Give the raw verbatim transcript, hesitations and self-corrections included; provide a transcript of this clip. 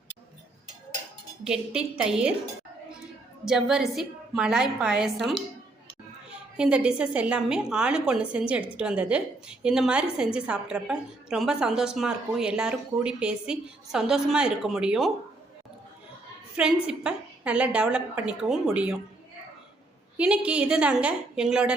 கெட்டி தயிர், ஜவ்வரிசி மலாய் பாயசம். இந்த டிஷ்ஷஸ் எல்லாமே ஆளுக்கு ஒன்று செஞ்சு எடுத்துகிட்டு வந்தது. இந்த மாதிரி செஞ்சு சாப்பிட்றப்ப ரொம்ப சந்தோஷமாக இருக்கும். எல்லோரும் கூடி பேசி சந்தோஷமாக இருக்க முடியும். ஃப்ரெண்ட்ஷிப்பை நல்லா டெவலப் பண்ணிக்கவும் முடியும். இன்றைக்கி இதுதாங்க எங்களோட.